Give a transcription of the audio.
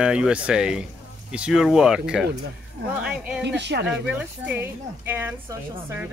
USA? Is your work? Well, I'm in real estate and social service.